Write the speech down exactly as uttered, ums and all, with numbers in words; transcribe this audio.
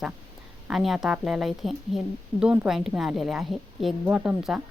आणि आता आपल्याला इथे हे दोन पॉईंट मिळालेले आहे, एक बॉटमचा.